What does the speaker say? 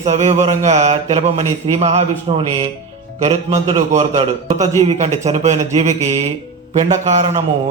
సవివరంగా తెలపమని శ్రీ మహావిష్ణువుని గరుత్మంతుడు కోరతాడు. మృత జీవికి అంటే చనిపోయిన జీవికి పిండ కారణము.